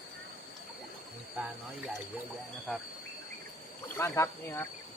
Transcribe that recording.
มีปลาน้อยใหญ่เยอะแยะนะครับ บ้านพักนี่ครับ